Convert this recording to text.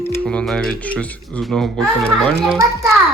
Воно навіть щось з одного боку нормально.